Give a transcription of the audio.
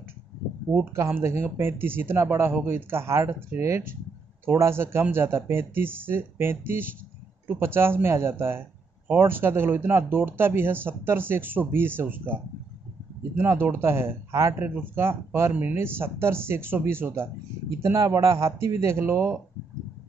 ऊँट का हम देखेंगे 35, इतना बड़ा होगा, इसका हार्ट रेट थोड़ा सा कम जाता है, 35 टू 50 में आ जाता है। हॉर्स का देख लो, इतना दौड़ता भी है, 70 से 120 है उसका, इतना दौड़ता है। हार्ट रेट उसका पर मिनट 70 से 120 होता है। इतना बड़ा हाथी भी देख लो।